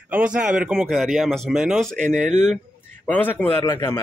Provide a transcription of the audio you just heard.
Vamos a ver cómo quedaría más o menos en el... Bueno, vamos a acomodar la cámara.